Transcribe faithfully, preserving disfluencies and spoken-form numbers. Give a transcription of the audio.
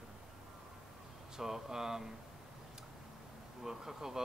So, um, ua kākau.